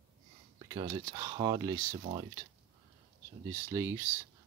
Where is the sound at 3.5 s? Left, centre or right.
Centre.